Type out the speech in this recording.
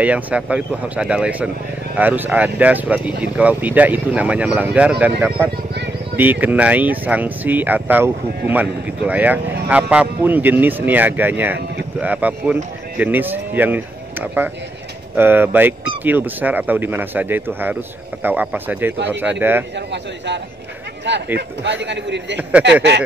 Yang saya tahu itu harus ada license, harus ada surat izin. Kalau tidak itu namanya melanggar dan dapat dikenai sanksi atau hukuman begitulah ya. Apapun jenis niaganya begitu, apapun jenis yang apa baik kecil besar atau di mana saja itu harus, atau apa saja itu harus ada itu.